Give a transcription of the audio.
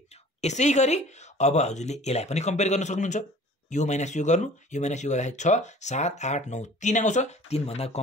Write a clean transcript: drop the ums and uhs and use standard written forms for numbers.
यसै गरी अब हजुरले यसलाई पनि कम्पेयर गर्न सक्नुहुन्छ। यो माइनस यो गर्नु, यो माइनस यो गर्दाखेरि 6 7 8 9 3 आउँछ, 3 भन्दा कम।